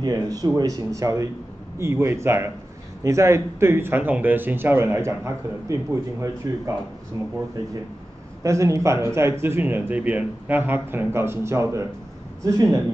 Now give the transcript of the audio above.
点数位行销的意味在了。你在对于传统的行销人来讲，他可能并不一定会去搞什么 growth hacking，但是你反而在资讯人这边，那他可能搞行销的资讯人。